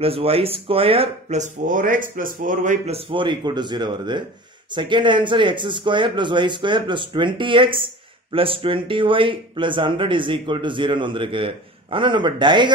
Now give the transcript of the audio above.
plus y square plus 4x plus 4y plus 4 equal to 0 வருது. Second answer x square plus y square plus 20x plus 20y plus 100 is equal to 0 வந்திருக்கு. ஆனால் நம்ம.